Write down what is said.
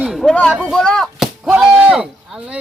ખોલો, આખું ખોલો, ખોલો. આ લઈ.